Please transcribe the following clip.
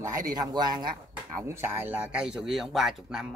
Nãy đi tham quan á, ổng xài là cây sầu riêng ổng 30 năm.